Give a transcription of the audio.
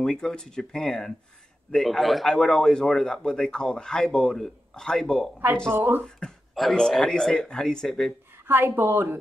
We go to Japan, I would always order that what they call the highball. Highball. Highball. How do you say it? How do you say it, babe? Highball.